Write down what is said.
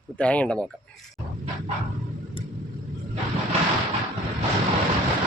തേങ്ങ ഉണ്ടോ നോക്കാം.